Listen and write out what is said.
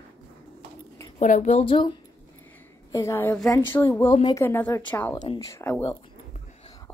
What I will do is I eventually will make another challenge. I will.